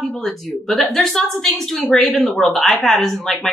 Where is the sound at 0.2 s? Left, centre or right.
Centre.